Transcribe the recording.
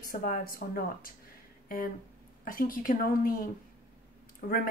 Survives or not. And I think you can only remain.